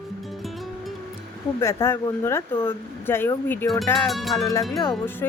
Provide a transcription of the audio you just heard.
খুব ব্যথা হয় বন্ধুরা। তো যাই হোক, ভিডিওটা ভালো লাগলে অবশ্যই।